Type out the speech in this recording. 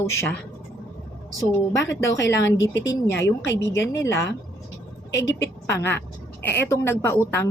Siya. So, bakit daw kailangan gipitin niya yung kaibigan nila? Eh, gipit pa nga. Eh, etong nagpautang.